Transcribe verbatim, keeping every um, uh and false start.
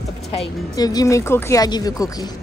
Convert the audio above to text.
Obtained. You give me cookie, I give you cookie.